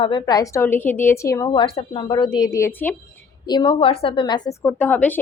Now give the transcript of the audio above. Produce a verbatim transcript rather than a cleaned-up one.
হবে। প্রাইসটাও লিখে দিয়েছি, ইমো হোয়াটসঅ্যাপ নাম্বারও দিয়ে দিয়েছি। ইমো হোয়াটসঅ্যাপে মেসেজ করতে হবে।